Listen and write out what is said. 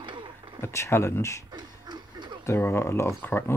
a challenge. There are a lot of